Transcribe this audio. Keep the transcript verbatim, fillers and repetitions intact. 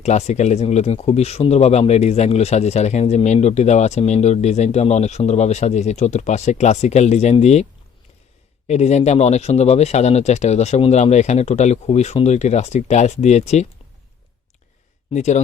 Classical ডিজাইনগুলো খুবই সুন্দরভাবে আমরা এই ডিজাইনগুলো সাজিয়েছি। আর এখানে যে মেন ডোরটি দেওয়া আছে, মেন ডোর ডিজাইনটি আমরা অনেক সুন্দরভাবে সাজিয়েছি। চতুর্পাশে ক্লাসিক্যাল ডিজাইন দিয়ে এই ডিজাইনটা আমরা অনেক সুন্দরভাবে সাজানোর চেষ্টা করি। দর্শক বন্ধুরা, আমরা এখানে টোটালি খুবই সুন্দর একটি রাস্টিক টাইলস দিয়েছি। নিচের।